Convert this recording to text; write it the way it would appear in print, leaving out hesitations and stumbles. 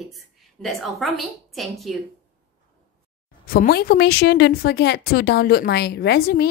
That's all from me. Thank you. For more information, don't forget to download my resume.